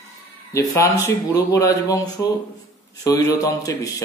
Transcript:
যে ফ্রান্সে বুরবো রাজবংশ স্বৈরতন্ত্রে বিশ্বাস।